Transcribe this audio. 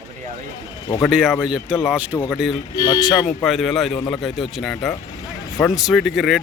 1.50 చెప్తే లాస్ట్ 1,35,500కు అయితే వచ్చినాయట. ఫండ్స్ వీటికి రేట్.